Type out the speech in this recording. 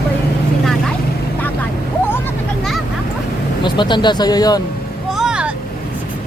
Ba yung si nanay? Tatay? Oo, matagal na. Ako. Mas matanda sa'yo yon. Oo.